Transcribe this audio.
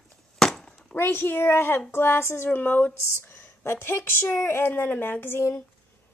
Right here I have glasses, remotes, my picture, and then a magazine.